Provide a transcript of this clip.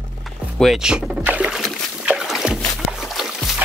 Which